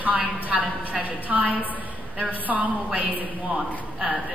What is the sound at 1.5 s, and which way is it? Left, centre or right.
Speech, left.